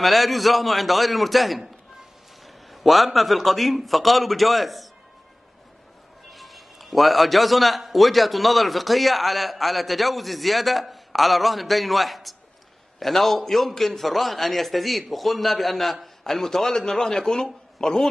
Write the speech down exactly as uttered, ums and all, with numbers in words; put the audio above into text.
لا يجوز رهنه عند غير المرتهن. وأما في القديم فقالوا بالجواز، والجواز هنا وجهة النظر الفقهية على على تجاوز الزيادة على الرهن بدين واحد، لأنه يمكن في الرهن أن يستزيد، وقلنا بأن المتولد من الرهن يكون مرهون.